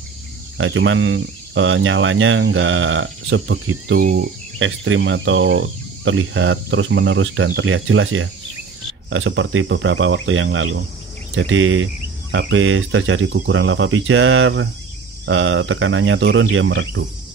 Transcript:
Nah, cuman nyalanya nggak sebegitu ekstrim atau terlihat terus-menerus dan terlihat jelas ya, seperti beberapa waktu yang lalu. Jadi habis terjadi guguran lava pijar, tekanannya turun, dia meredup.